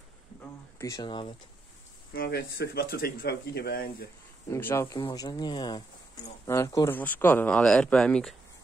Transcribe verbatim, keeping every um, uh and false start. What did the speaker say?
No. Pisze nawet. No więc chyba tutaj grzałki nie będzie. Grzałki może nie. No. No ale kurwa szkoda, ale R P M-ik.